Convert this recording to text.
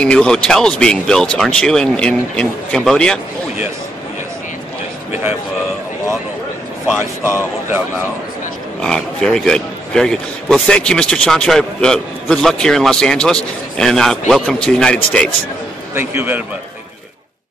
New hotels being built, aren't you, in Cambodia? Oh, yes. We have a lot of five-star hotel now. Very good, very good. Well, thank you, Mr. Chanthara. Good luck here in Los Angeles, and welcome to the United States. Thank you very much. Thank you.